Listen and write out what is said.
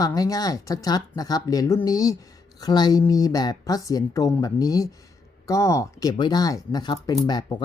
ฟังง่ายๆ ชัดๆนะครับเหรียญรุ่นนี้ใครมีแบบพระเศียรตรงแบบนี้ ก็เก็บไว้ได้นะครับ เป็นแบบปก